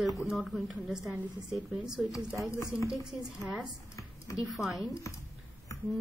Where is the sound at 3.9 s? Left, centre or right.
Left.